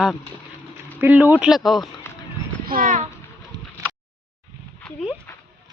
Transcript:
पिल्लू उठलं का हो? किती?